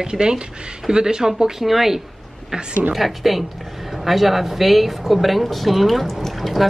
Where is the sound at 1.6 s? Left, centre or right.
Centre.